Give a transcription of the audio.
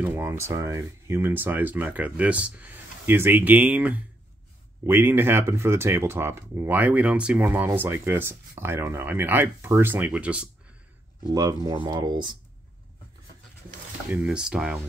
Alongside human-sized mecha. This is a game waiting to happen for the tabletop. Why we don't see more models like this, I don't know. I mean, I personally would just love more models in this style.